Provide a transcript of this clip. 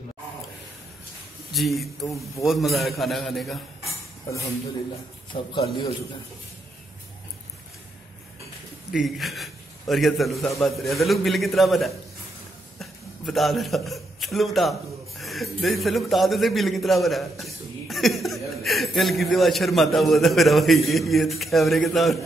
जी। तो बहुत मज़ा आया खाना खाने का, अल्हम्दुलिल्लाह सब खाली हो चुका है, ठीक है। और ये सलू साहब बात रहे हैं, सलू बिल कितना बना बता देना, सलू बता, नहीं सलू बता दे बिल कितना बना। हल्की से बात शर्माता हुआ था मेरा भाई, ये तो कैमरे के सामने।